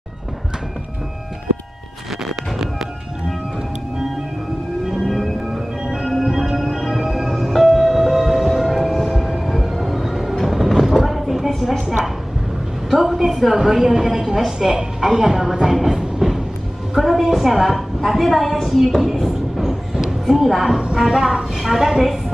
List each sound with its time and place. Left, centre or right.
5.0 s music: centre
5.5 s music: centre
9.0 s music: centre
9.3 s train: centre
11.1 s a sound: centre
12.9 s a woman's voice: centre
15.7 s train: centre
16.2 s music: centre
17.0 s a sound: centre
17.4 s a woman's voice: centre
19.6 s a sound: centre
20.3 s a woman's voice: centre
20.8 s speech: right